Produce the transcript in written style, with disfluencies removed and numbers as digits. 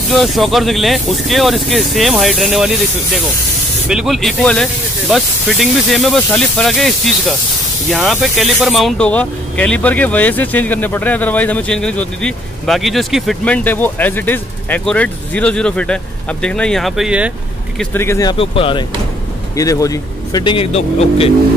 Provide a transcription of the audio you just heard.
जो शॉकर निकले हैं उसके और इसके सेम हाइट रहने वाली, देखो बिल्कुल इक्वल है, बस फिटिंग भी सेम है, बस खाली फर्क है इस चीज़ का। यहाँ पे कैलिपर माउंट होगा, कैलिपर के वजह से चेंज करने पड़ रहे हैं, अदरवाइज हमें चेंज करने की जरूरत नहीं थी। बाकी जो इसकी फिटमेंट है वो as it is accurate 0-0 fit है। अब देखना यहाँ पे ये है कि किस तरीके से यहाँ पे ऊपर आ रहे हैं, ये देखो जी फिटिंग एकदम ओके।